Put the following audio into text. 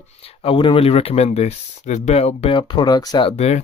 I wouldn't really recommend this. There's better products out there.